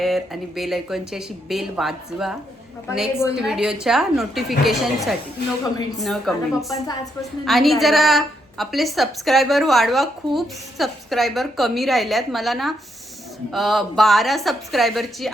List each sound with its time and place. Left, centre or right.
0.0 s a woman's voice: centre